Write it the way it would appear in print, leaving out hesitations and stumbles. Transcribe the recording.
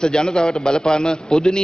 ජනතාවට බලපාන පොදු.